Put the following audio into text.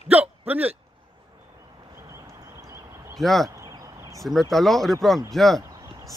Go. Premier. Bien. C'est mes talons, reprendre. Bien.